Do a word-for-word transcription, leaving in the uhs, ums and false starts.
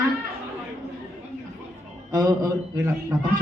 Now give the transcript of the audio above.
เออเออเออเราเราต้อง